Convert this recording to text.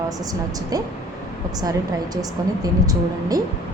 Process నచ్చితే ఒకసారి try చేసుకొని తిని చూడండి.